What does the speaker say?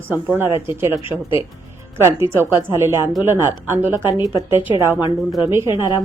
संपूर्ण राज्याचे लक्ष होते. क्रांती चौकात झालेल्या आंदोलनात आंदोलकांनी पत्त्याचे डाव मांडून रमी खेळणाऱ्या.